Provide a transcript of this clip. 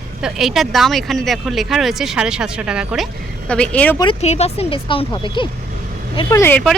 তো এইটার দাম এখানে দেখো লেখা রয়েছে 750 টাকা করে, তবে এর ওপরে 3% ডিসকাউন্ট হবে কি? এরপরে।